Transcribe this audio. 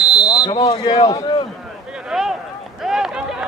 Come on, Gales.